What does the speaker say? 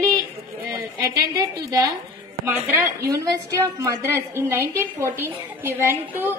Attended to the Madras University of Madras. In 1914, he went to